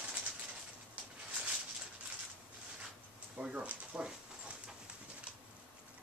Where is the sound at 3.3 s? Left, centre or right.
Right.